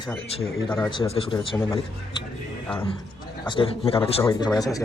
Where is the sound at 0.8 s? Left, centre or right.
Centre.